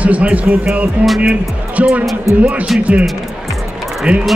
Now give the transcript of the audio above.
High School Californian, Jordan Washington. In